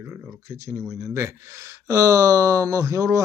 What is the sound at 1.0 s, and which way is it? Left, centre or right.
Speech, right.